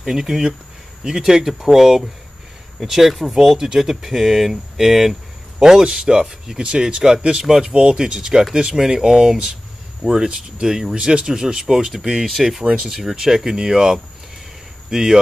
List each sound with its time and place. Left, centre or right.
0.0 s speech: centre
12.6 s speech: right
13.1 s speech: centre